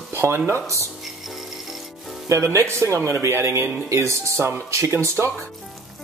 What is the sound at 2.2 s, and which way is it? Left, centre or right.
Speech, right.